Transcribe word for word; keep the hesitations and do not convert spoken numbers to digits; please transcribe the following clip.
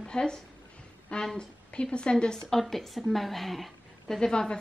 And people send us odd bits of mohair that they've either